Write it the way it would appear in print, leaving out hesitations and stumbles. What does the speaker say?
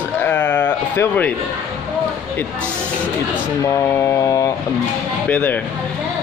Favorite. It's more better.